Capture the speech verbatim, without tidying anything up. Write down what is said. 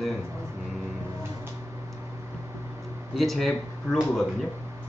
음, 이게 제 블로그거든요.